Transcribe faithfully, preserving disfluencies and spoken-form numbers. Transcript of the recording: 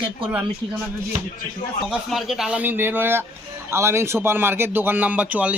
করবে, আমি ঠিকানাটা দিয়ে দিচ্ছি, ঠিক আছে? হকার্স মার্কেট, আলামিন রেলওয়ে, আলামিন সুপার মার্কেট, দোকান নাম্বার চুয়াল্লিশ।